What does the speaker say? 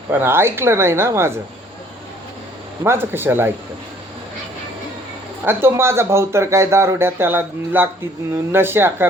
पण ऐकलं नाही ना माझं. माझं कशाला ऐकतं? आणि तो माझा भाऊ तर काय दारुड्या, त्याला लागती नशा.